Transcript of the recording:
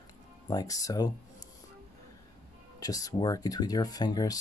Like so. Just work it with your fingers.